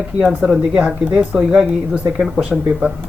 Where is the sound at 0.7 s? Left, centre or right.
Centre.